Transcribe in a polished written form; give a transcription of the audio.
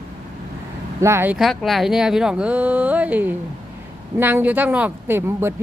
หลายคักหลายแน่พี่น้องเอ้ย นั่งอยู่ทางนอกเต็มเบิด